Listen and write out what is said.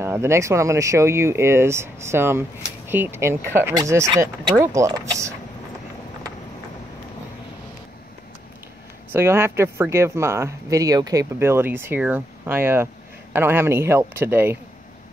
The next one I'm going to show you is some heat and cut resistant grill gloves. So you'll have to forgive my video capabilities here. I don't have any help today.